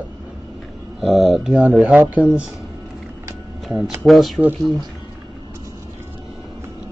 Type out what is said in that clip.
DeAndre Hopkins, Terrance West rookie.